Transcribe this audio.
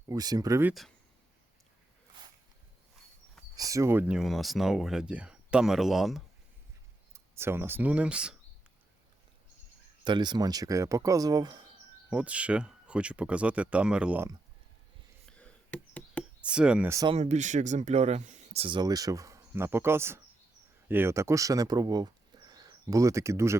Усім привіт! Сьогодні у нас на огляді Тамерлан. Це у нас Нунемс. Талісманчика я показував. От ще хочу показати Тамерлан. Це не самі більші екземпляри, це залишив на показ. Я його також ще не пробував. Були такі дуже